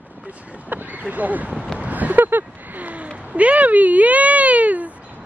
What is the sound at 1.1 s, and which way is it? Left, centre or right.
Speech, right.